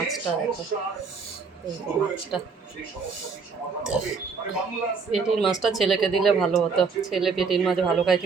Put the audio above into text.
মাছটা দেখো, এই মাছটা, পেটির মাছটা ছেলেকে দিলে ভালো হতো, ছেলে পেটির মাছ ভালো খায়।